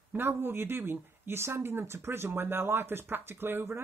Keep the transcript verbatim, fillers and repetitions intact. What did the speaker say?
Now all you're doing, you're sending them to prison when their life is practically over.